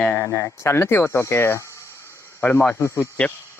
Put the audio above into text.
અને ખ્યાલ નથી હોતો કે હળમાં શું શું ચેક.